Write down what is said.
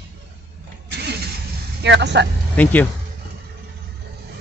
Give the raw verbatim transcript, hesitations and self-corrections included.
You're all set. Thank you.